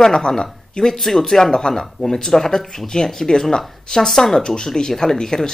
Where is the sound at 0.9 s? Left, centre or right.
Centre.